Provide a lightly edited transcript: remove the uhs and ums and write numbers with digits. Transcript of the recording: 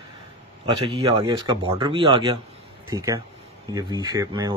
अच्छा जी, ये आ गया, इसका बॉर्डर भी आ गया, ठीक है, ये वी शेप में।